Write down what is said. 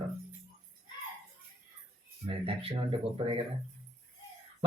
మరి దక్షిణం అంటే గొప్పదే కదా.